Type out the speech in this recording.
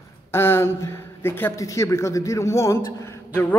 And they kept it here because they didn't want the